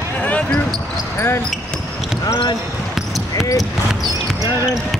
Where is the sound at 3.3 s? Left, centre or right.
Left.